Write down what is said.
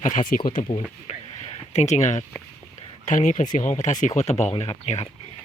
พระธาตุศรีโคตรบูรณ์ จริงๆอ่ะ ทางนี้เพิ่นสิฮ้องพระธาตุศรีโคตรบองนะครับเนี่ยครับ